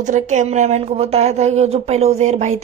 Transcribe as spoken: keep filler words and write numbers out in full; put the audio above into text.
दूसरे कैमरामैन को बताया था कि जो पहले उज़ैर भाई थे।